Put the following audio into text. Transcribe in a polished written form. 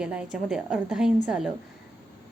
याच्यामध्ये अर्धा इंच आलं.